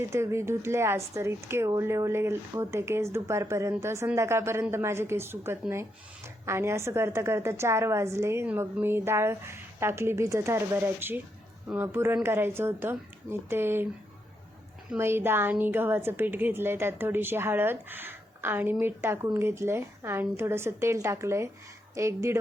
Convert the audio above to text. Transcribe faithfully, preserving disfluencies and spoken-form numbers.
इथे मी धुतले आज तर इतके ओले ओले होते केस दुपारपर्यंत, संध्याकाळपर्यंत माझे केस सुकत नाही. आणि असं करता करता चार वाजले. मग मी डाळ टाकली भिजत हरभऱ्याची, पुरण करायचं होतं. इथे मैदा आणि गव्हाचं पीठ घेतलं आहे, त्यात थोडीशी हळद आणि मीठ टाकून घेतलं आहे आणि थोडंसं तेल टाकलं आहे. एक दीड.